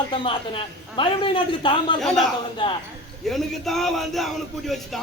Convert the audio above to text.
மாத்தினேன், மறுபடியும் நேத்துக்கு தாம்பாளத்தை மாத்த வந்த. எனக்கு தான் வந்து அவனை கூட்டி வச்சுட்டான்.